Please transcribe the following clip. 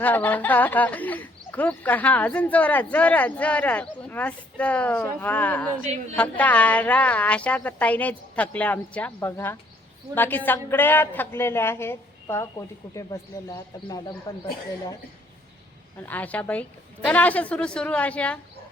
बघा, खूप हा, अजून जोरात जोरात जोरात, मस्त. वा. फक्त आशा ताईने थकल्या आमच्या. बघा, बाकी सगळ्या थकलेल्या आहेत. पहा, कोणी कुठे बसलेल्या आहेत. तर मॅडम पण बसलेल्या आहेत. पण आशाबाई, चला आशा, सुरू सुरू आशा.